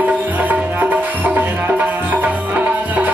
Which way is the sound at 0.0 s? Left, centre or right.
Right.